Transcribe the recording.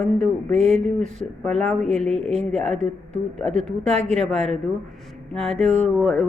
ಒಂದು ಬೇ ಲೀವ್ಸ್ ಪಲಾವ್ ಎಲೆ ಏನಿದೆ ಅದು ತೂತಾಗಿರಬಾರದು. ಅದು.